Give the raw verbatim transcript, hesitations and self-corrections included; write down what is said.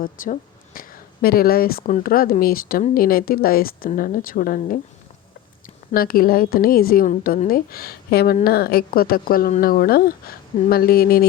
మీరు ఎలా వేసుకుంటారో అది మీ ఇష్టం. నేనైతే ఇలా వేస్తున్నాను చూడండి. నాకు ఇలా అయితేనే ఈజీ ఉంటుంది. ఏమన్నా ఎక్కువ తక్కువలు ఉన్నా కూడా మళ్ళీ నేను.